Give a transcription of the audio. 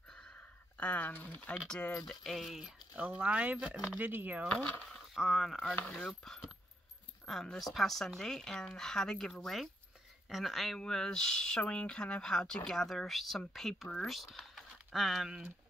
I did a live video on our group this past Sunday and had a giveaway, and I was showing kind of how to gather some papers.